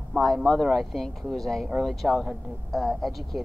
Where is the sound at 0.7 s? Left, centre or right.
Centre.